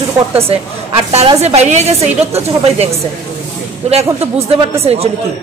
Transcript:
করতেছে, আর তারা যে বাইরে গেছে এটা তো সবাই দেখছে। তো এখন তো বুঝতে পারতেছে অ্যাকচুয়ালি কি।